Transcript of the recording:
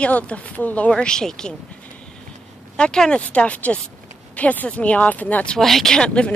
Feel the floor shaking. That kind of stuff just pisses me off, and that's why I can't live in